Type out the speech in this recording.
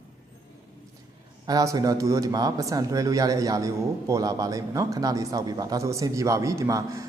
အဲ့ဒါဆိုရင်တော့သူတို့ဒီမှာပိုက်ဆံလွှဲလို့ရတဲ့အရာလေးကိုပေါ်လာပါလိမ့်မယ်နော်ခဏလေးစောင့်ပေးပါ။ဒါဆိုအဆင်ပြေပါပြီ။ဒီမှာ။